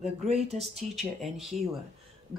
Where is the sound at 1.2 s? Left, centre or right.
Centre.